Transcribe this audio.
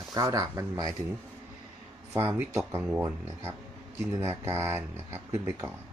เก้าดาบมันหมายถึง ความวิตกกังวลนะครับ จินตนาการนะครับขึ้นไปก่อน